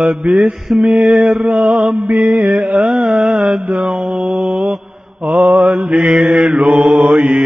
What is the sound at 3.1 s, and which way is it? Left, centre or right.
Mantra, right.